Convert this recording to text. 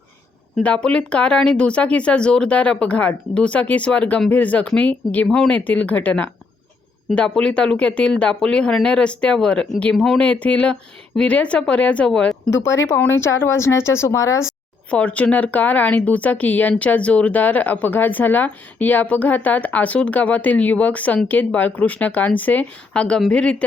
दापोलीत car आणि दुचाकीचा जोरदार अपघात, दुचाकीस्वार गंभीर जखमी, गिम्हवणेतील घटना. दापोली तालुक्यातील दापोली हर्णे रस्त्यावर गिम्हवणे येथील विर्याचा पर्याजवळ दुपारी 3:45 वाजण्याच्या सुमारास फॉर्च्युनर कार आणि दुचाकी यांच्यात जोरदार अपघात झाला. या अपघातात आसूद गावातील युवक संकेत बाळकृष्ण कानसे हा गंभीररित्या.